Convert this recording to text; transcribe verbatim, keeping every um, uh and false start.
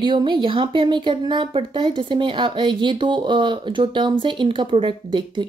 Video में। यहाँ पे हमें करना पड़ता है, जैसे मैं ये दो जो टर्म्स हैं इनका प्रोडक्ट देखती हूँ।